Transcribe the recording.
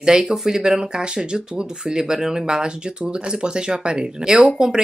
E daí que eu fui liberando caixa de tudo, fui liberando embalagem de tudo, mas o importante é o aparelho, né? Eu comprei